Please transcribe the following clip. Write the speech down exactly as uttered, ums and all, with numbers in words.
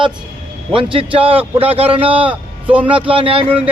वंचितच्या पुढाकारानं सोमनाथला न्याय मिळवून.